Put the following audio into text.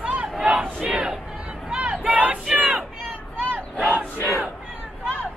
Don't shoot! Don't shoot! Don't shoot!